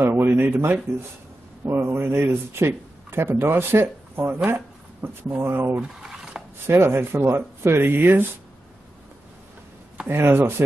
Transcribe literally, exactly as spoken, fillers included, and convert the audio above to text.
What do you need to make this? Well, what you need is a cheap tap and die set like that. That's my old set I've had for like thirty years. And as I said